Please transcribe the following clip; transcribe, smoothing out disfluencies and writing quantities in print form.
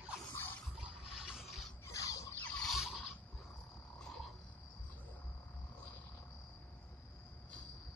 (no speech)